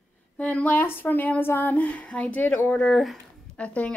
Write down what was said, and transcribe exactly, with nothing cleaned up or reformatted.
Then last from Amazon, I did order a thing.